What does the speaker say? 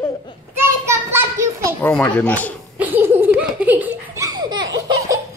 Daddy's gonna slap you face. Oh my goodness.